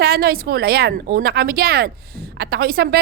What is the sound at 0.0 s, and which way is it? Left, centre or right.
A woman's voice, right.